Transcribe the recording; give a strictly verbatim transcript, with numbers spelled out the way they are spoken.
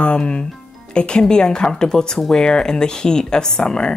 Um, it can be uncomfortable to wear in the heat of summer.